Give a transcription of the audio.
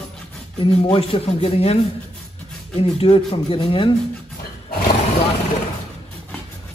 Any moisture from getting in, any dirt from getting in, right there.